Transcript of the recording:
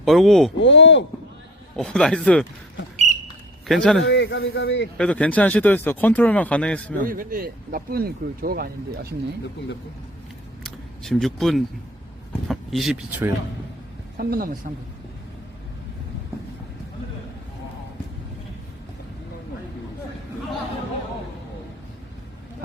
어이구. 오! 오, nice. 괜찮은, 까비 까비 까비. 그래도 괜찮은 시도였어. 컨트롤만 가능했으면. 여기 근데 나쁜 그 조어가 아닌데 아쉽네. 몇 분 몇 분? 지금 6분 22초예요. 3분 남았어, 3분.